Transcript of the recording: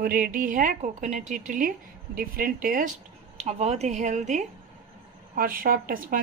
Ready है coconut idli, different test और बहुत ही हेल्दी और सॉफ्ट स्पंज।